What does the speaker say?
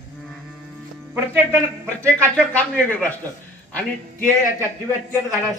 प्रत्येक जण प्रत्येकाचं काम वेगवेगळं असतं आणि ते त्या दिव्यात तेल घाला.